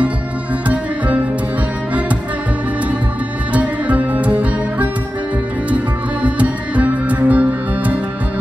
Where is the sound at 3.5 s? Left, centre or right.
Right.